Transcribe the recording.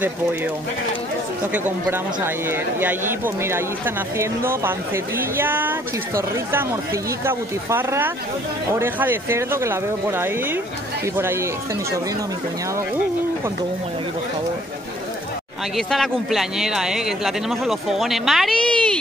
De pollo, lo que compramos ayer. Y allí, pues mira, allí están haciendo pancetilla, chistorrita, morcillica, butifarra, oreja de cerdo, que la veo por ahí. Y por allí, este es mi sobrino, mi cuñado. Cuánto humo hay aquí, por favor. Aquí está la cumpleañera, que la tenemos en los fogones. ¡Mari!